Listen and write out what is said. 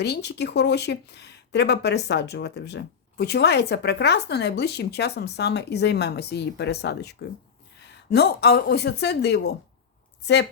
Корінчики хороші, треба пересаджувати вже. Почувається прекрасно, найближчим часом саме і займемося її пересадочкою. Ну, а ось оце диво. Це